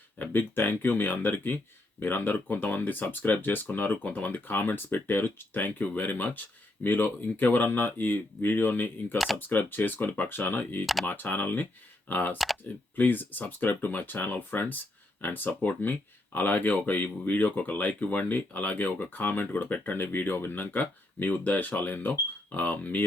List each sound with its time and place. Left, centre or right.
0.2 s speech: left
9.1 s speech: centre
9.5 s speech: left